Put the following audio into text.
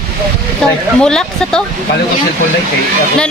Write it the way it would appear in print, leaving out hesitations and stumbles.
So, mulak sa to. Palo ko cellphone lang kay.